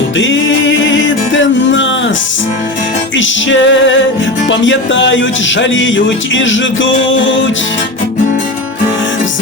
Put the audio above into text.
Туди, де нас іще пам'ятають, жаліють і ждуть.